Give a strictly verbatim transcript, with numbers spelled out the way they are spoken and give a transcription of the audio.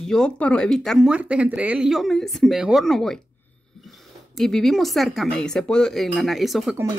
Yo, para evitar muertes entre él y yo, me dice, mejor no voy. Y vivimos cerca, me dice, puedo, en la, eso fue como en